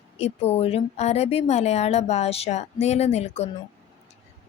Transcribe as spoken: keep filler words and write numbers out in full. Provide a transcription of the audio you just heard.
ഇപ്പോഴും അറബി മലയാള ഭാഷ നിലനിൽക്കുന്നു.